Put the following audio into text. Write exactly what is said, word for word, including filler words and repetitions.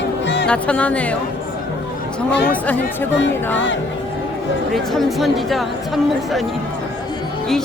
나타나네요. 전광훈 목사님 최고입니다. 우리 참 선지자 참 목사님.